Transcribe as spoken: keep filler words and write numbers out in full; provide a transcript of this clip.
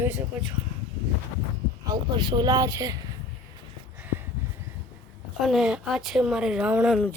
જોઈ શકો છો, આ ઉપર સોલાર છે અને આ છે મારે રાવણાનું.